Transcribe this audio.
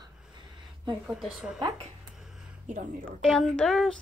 Let me put this sword back. You don't need to record. And there's